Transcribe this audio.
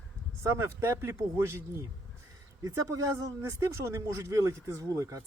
Саме в теплі погожі дні. І це пов'язано не з тим, що вони можуть вилетіти з вулика.